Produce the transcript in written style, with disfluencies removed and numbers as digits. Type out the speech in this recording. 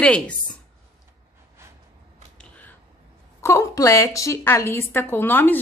3. Complete a lista com nomes.